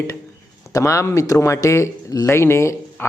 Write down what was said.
તમામ મિત્રો માટે લઈને.